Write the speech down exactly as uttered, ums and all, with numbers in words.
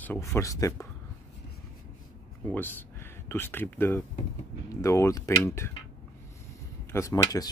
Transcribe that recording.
So first step was to strip the, the old paint as much as